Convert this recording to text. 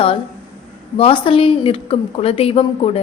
வாசலில் நிற்கும் குலதெய்வம் கூட.